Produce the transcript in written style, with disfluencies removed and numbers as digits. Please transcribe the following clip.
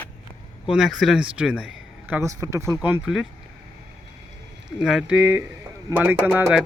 কোনো accident history নাই, কাগজপত্র ফুল কমপ্লিট। গাড়িটি মালিকানা গাড়ি।